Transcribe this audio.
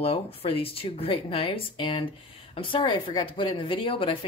Below for these two great knives, and I'm sorry I forgot to put it in the video, but I figured